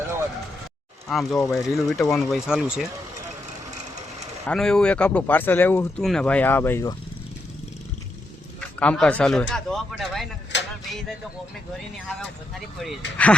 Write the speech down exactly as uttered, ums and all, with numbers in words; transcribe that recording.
આમ જો ભાઈ, રીલું વીટવાનું ભાઈ ચાલુ છે. આનું એવું એક આપણું પાર્સલ એવું હતું ને ભાઈ. આ ભાઈ જો કામકાજ ચાલુ છે. ધોવા પડે ભાઈ, કલર બેહી જાય તો કોકની દોરીની હામે પથારી પડી.